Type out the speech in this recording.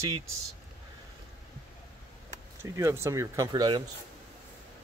Seats. So you do have some of your comfort items.